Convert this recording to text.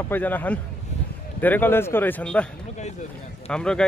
सबैजना छन्, धेरै कलेजको रहेछ नि त हाम्रो।